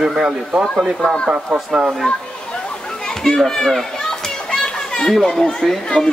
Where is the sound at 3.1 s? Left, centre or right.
Centre.